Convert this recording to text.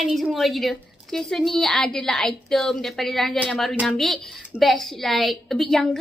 Ni semua baju dia. Okay, so ni adalah item daripada Zanzan yang baru nak ambil. Batch like a bit younger.